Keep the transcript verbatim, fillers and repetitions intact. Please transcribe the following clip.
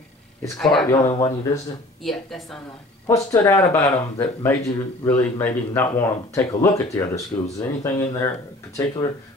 Is Clark the only one you visited? Yeah, that's the only one. What stood out about them that made you really maybe not want to take a look at the other schools? Is anything in there in particular?